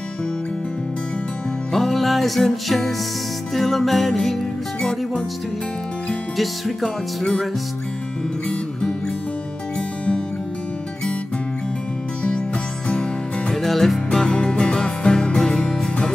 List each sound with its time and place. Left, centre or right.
1.7 s music: centre
6.3 s music: centre
13.5 s music: centre
14.2 s music: left